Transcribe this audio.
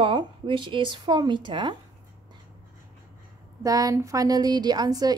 Which is 4 meter. Then finally the answer